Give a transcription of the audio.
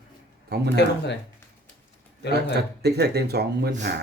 25,000 เจ้าลงเท่าไหร่ เจ้าลงเท่าไหร่ ก็เต็งแค่เต็ง 25,000